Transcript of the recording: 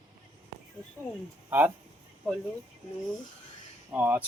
রসুন। আর? হলুদ, নুন। ও আচ্ছা।